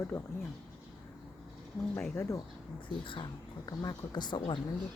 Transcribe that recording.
ดอกอิหยัง มึงใบก็ดอกสีขาว ข้อยก็มัก ข้อยก็สะออนมันอยู่